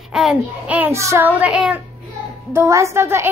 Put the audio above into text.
And show the rest of the.